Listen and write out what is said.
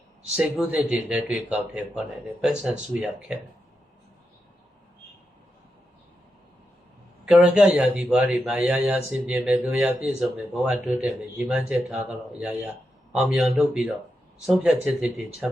စိတ်ကူးသစ်တွေလက်တွေ့ကောက်တယ်ပေါ်နိုင်တယ်။ပိုက်ဆံစုရခက်တယ်။ကရကရာသီပွားတွေမှာရာရာစင်ပြေမယ်လိုရာပြည့်စုံမယ်ဘဝတိုးတက်မယ်ရည်မှန်းချက်ထားတော့အရာရာအောင်မြင်လုပ်ပြီးတော့ဆုံးဖြတ်ချက်တွေချ